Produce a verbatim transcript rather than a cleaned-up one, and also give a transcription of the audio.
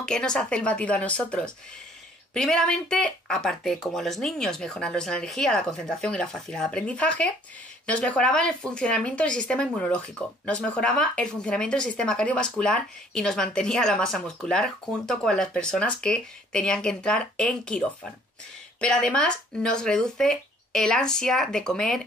¿Qué nos hace el batido a nosotros? Primeramente, aparte como a los niños, mejorarnos la energía, la concentración y la facilidad de aprendizaje, nos mejoraba el funcionamiento del sistema inmunológico, nos mejoraba el funcionamiento del sistema cardiovascular y nos mantenía la masa muscular junto con las personas que tenían que entrar en quirófano. Pero además nos reduce el ansia de comer.